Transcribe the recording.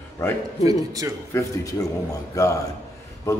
Right? 52. 52, oh my God. But